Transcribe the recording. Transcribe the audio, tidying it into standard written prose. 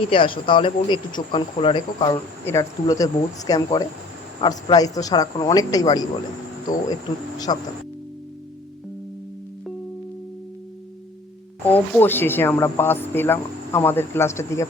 নিতে আসো তাহলে বলবো একটু চোখ কান খোলা রেখো, কারণ এটা তুলোতে বহুত স্ক্যাম করে, আর প্রাইস তো সারাক্ষণ অনেকটাই বাড়িয়ে বলে, তো একটু সাবধান। অবশেষে আমরা বাস পেলাম আমাদের ক্লাসটার দিকে।